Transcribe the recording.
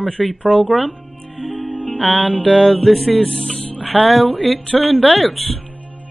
Geometry program, and this is how it turned out.